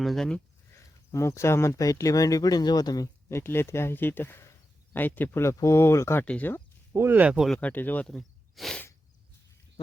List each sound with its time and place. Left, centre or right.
0.0 s speech: centre
1.1 s speech: left
3.2 s speech: left
6.2 s speech: centre
6.9 s speech: right
7.2 s speech: centre
7.6 s speech: left
8.0 s a sound: centre